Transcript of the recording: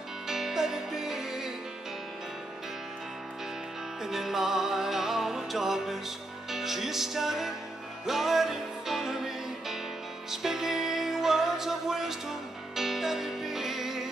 Let it be. And in my hour of darkness, she is standing right in front of me, speaking words of wisdom, let it be.